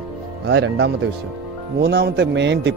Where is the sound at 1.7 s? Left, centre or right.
Right.